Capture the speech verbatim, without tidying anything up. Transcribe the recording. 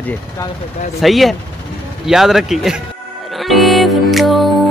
सही है, याद रखिए। I don't even know.